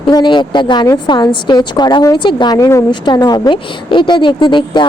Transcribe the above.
এখানে একটা গানের ফান স্টেজ করা হয়েছে, গানের অনুষ্ঠান হবে। এটা দেখতে দেখতে।